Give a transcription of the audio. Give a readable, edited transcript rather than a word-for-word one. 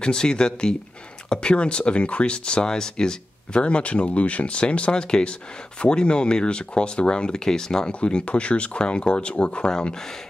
You can see that the appearance of increased size is very much an illusion. Same size case, 40 millimeters across the round of the case, not including pushers, crown guards, or crown.